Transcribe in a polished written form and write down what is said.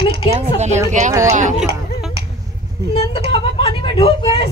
क्या होगा ना, क्या हुआ? नंद बाबा पानी में डूब गए।